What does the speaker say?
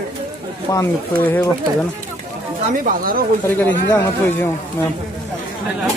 ꯄꯥꯟꯒ ꯊꯣꯛꯑꯦꯍꯦꯕ ꯐꯖꯅ꯫ ꯀꯔꯤ ꯀꯔꯤ ꯍꯤꯟꯖꯥꯡꯅꯣ ꯊꯣꯛꯏꯁꯦ ꯌꯦꯡꯉꯨ ꯃꯌꯥꯝ꯫